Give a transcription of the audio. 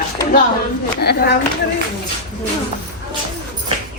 যাও।